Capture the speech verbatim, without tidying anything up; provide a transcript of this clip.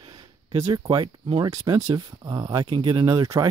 'cause they're quite more expensive. Uh, I can get another tri.